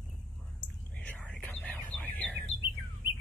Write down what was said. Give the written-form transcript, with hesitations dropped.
He's already come halfway here.